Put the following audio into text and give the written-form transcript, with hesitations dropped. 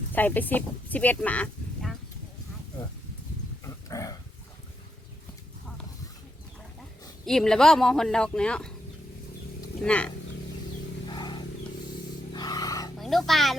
ใส่ไป 10 11 หมาก อิ่มแล้วบ่ หมอฮอทดอกเนี่ยเนาะ น่ะ เบิ่งดูป้า